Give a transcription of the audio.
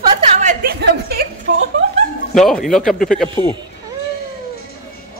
First time I think a big poo. No, you not come to pick a poo.